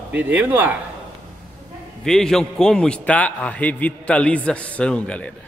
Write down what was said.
BDM no ar. Vejam como está a revitalização, galera.